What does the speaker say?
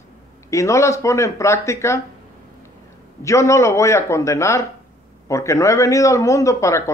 y no las pone en práctica, yo no lo voy a condenar, porque no he venido al mundo para